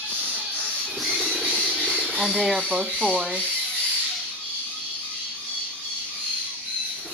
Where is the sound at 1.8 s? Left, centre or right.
Centre.